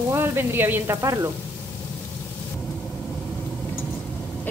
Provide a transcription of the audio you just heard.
Igual vendría bien taparlo.